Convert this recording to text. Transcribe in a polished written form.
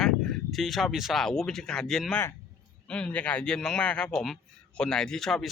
ที่ชอบอิสระโอ้บรรยากาศเย็นมาก บรรยากาศเย็นมากๆครับผม คนไหนที่ชอบอิ